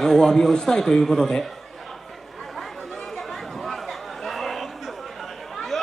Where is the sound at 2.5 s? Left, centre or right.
Centre.